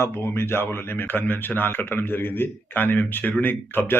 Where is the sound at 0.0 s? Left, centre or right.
Left.